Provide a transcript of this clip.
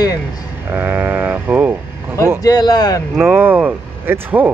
Who? Magellan. No, it's who?